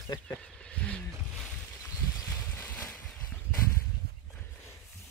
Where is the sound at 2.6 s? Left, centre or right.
Left.